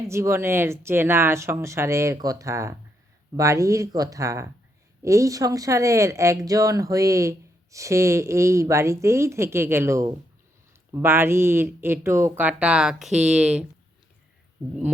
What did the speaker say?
জীবনের চেনা সংসারের কথা, বাড়ির কথা। এই সংসারের একজন হয়ে সে এই বাড়িতেই থেকে গেল। বাড়ির এঁটো কাটা খেয়ে।